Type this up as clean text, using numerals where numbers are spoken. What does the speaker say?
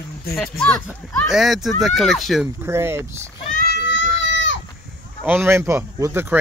Add to the collection. Crabs. On Rampa with the crab.